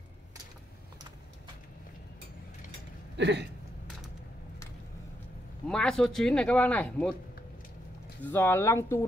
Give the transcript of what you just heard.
Mã số 9 này các bác này, một giò long tu.